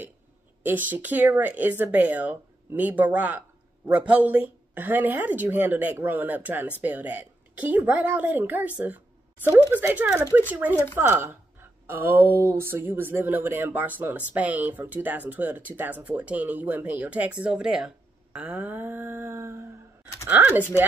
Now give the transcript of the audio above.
It's Shakira Isabel Mebarak Ripoll. Honey, how did you handle that growing up trying to spell that? Can you write all that in cursive? So what was they trying to put you in here for? Oh, so you was living over there in Barcelona, Spain from 2012 to 2014 and you wasn't paying your taxes over there? Ah. Honestly,